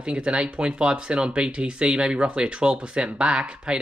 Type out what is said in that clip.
I think it's an 8.5% on BTC, maybe roughly a 12% back, paid